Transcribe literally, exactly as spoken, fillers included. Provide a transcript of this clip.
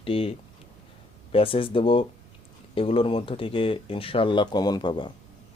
Passage দেব, এগুলোর মধ্য থেকে ইনশাআল্লাহ কমন পাবা।